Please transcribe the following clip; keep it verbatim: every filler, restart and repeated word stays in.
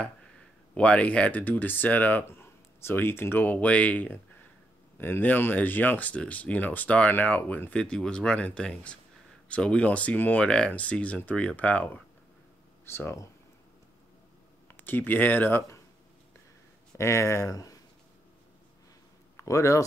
Why they had to do the setup so he can go away. And them as youngsters, you know, starting out when fifty was running things. So we're gonna see more of that in season three of Power. So keep your head up. And what else?